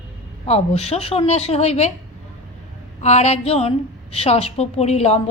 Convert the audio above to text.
অবশ্য সন্ন্যাসী হইবে। আর একজন সস্পপরি লম্ব।